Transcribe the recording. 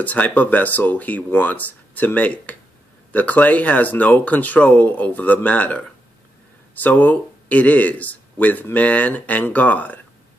The type of vessel he wants to make. The clay has no control over the matter. So it is with man and God.